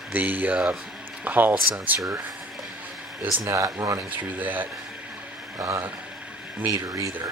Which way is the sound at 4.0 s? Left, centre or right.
Centre.